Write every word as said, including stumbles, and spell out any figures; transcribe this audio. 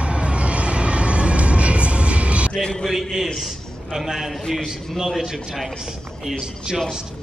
David Willey is a man whose knowledge of tanks is just.